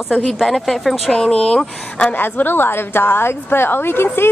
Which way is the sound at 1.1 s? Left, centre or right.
Centre.